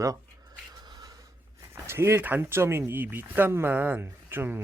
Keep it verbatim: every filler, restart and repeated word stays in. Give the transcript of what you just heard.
제일 단점인 이 밑단만 좀.